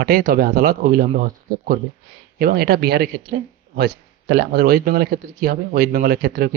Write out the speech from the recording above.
ঘটে তবে আদালত অবিলম্বে হস্তক্ষেপ করবে। এবং এটা বিহারের ক্ষেত্রে হয়েছে। তাহলে আমাদের ওয়েস্ট বেঙ্গলের ক্ষেত্রে কী হবে? ওয়েস্ট বেঙ্গলের ক্ষেত্রেও।